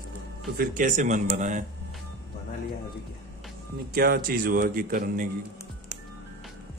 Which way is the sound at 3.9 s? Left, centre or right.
Right.